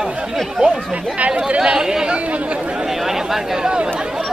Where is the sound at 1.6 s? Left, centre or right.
Right.